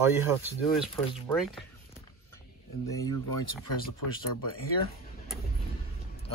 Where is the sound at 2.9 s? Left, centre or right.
Centre.